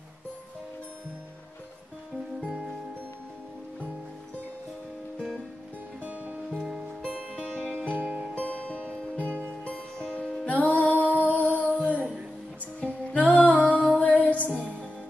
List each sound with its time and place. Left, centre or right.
6.0 s music: right
8.4 s music: left
10.5 s music: left